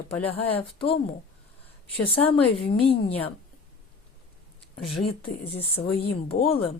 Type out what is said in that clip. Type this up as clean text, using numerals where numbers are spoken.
Полягає в тому, що саме вміння жити зі своїм болем.